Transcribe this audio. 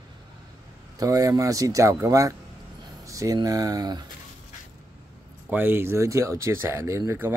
Thôi em xin chào các bác. Xin quay giới thiệu chia sẻ đến với các bác.